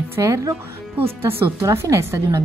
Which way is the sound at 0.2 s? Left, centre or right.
Right.